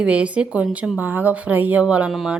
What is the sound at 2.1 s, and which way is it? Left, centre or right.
Speech, centre.